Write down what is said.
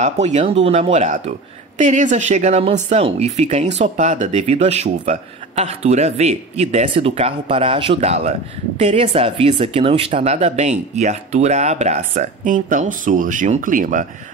Apoiando o namorado. Teresa chega na mansão e fica ensopada devido à chuva. Arthur a vê e desce do carro para ajudá-la. Teresa avisa que não está nada bem e Arthur a abraça. Então surge um clima.